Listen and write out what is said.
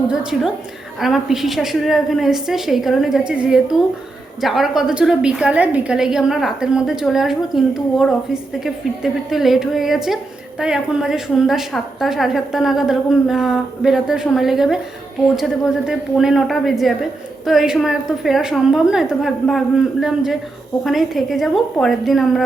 পুজো ছিল আর আমার পিসি শাশুড়িরা এখানে এসছে, সেই কারণে যাচ্ছি। যেহেতু যাওয়ার কথা ছিল বিকালে, বিকালে গিয়ে আমরা রাতের মধ্যে চলে আসবো, কিন্তু ওর অফিস থেকে ফিরতে ফিরতে লেট হয়ে গেছে। তাই এখন বাজে সন্ধ্যা 7টা 7:30 নাগাদ এরকম বেরাতে সময় লেগে যাবে, পৌঁছাতে পৌঁছাতে 8:45 বেজে যাবে। তো এই সময় আর তো ফেরা সম্ভব নয়, তো ভাবলাম যে ওখানেই থেকে যাব, পরের দিন আমরা।